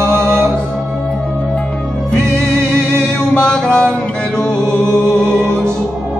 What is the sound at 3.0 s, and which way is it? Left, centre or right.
Music, centre.